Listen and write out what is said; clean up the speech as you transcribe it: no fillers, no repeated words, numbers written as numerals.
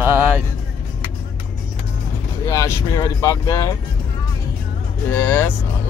Alright. Yeah, Ashmir at the back there. Yes.